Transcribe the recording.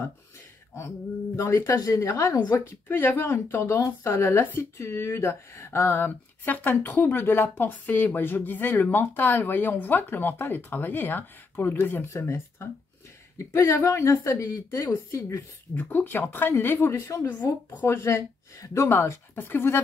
Dans l'état général, on voit qu'il peut y avoir une tendance à la lassitude, à certains troubles de la pensée. Moi, je disais le mental, vous voyez, on voit que le mental est travaillé, hein, pour le deuxième semestre. Hein. Il peut y avoir une instabilité aussi du coup qui entraîne l'évolution de vos projets. Dommage, parce que vous avez